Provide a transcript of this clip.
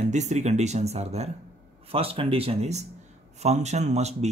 And these three conditions are there. First condition is function must be